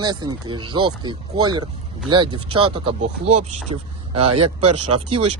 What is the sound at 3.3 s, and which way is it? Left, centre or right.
Speech, right.